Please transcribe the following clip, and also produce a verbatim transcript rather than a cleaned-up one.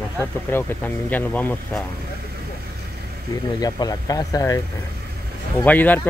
Nosotros creo que también ya nos vamos a irnos ya para la casa. ¿O va a ayudar?